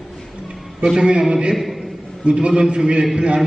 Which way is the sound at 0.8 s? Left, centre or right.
Right.